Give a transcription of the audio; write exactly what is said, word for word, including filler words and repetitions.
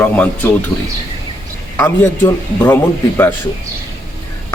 রহমান চৌধুরী। আমি একজন ভ্রমণ পিপাসু।